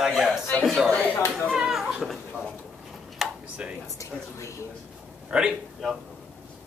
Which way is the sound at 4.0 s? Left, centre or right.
Left.